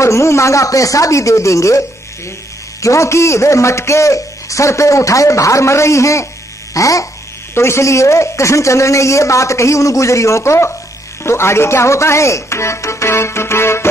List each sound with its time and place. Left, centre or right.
0.0 s a man's voice: left
6.7 s toothbrush: left
7.5 s a man's voice: left